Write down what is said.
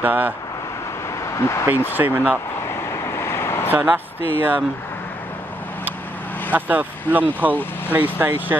Been zooming up. So that's the Longport police station.